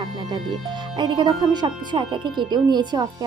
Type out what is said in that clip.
ঢাকনাটা দিয়ে। আর এদিকে দেখো আমি সব কিছু একে একে কেটেও নিয়েছি অফ।